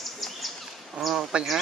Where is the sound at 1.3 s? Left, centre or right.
Right.